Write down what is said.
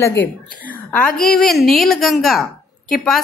लगे। आगे वे नीलगंगा के पास।